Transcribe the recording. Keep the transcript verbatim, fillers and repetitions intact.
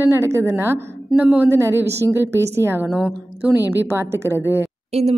என்ன நடக்குதுன்னா, நம்ம வந்து நிறைய விஷயங்கள் பேசி ஆகணும், துணி எப்படி பார்த்துக்கிறது, இந்த.